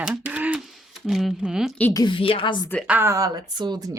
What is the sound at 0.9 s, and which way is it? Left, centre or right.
Speech, centre.